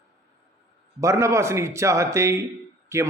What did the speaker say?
બર્નબાસની ઈચ્છા હતી કે.